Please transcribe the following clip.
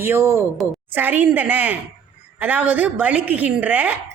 யோ. சரிந்தன அதாவது வழுக்குகின்ற.